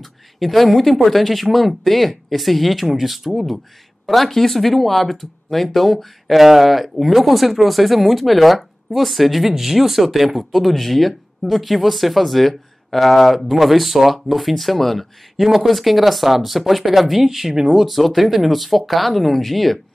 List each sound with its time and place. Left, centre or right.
0.0 s speech: centre
15.4 s speech: centre